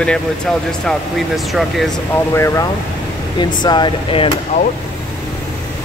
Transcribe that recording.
Been able to tell just how clean this truck is all the way around, inside and out.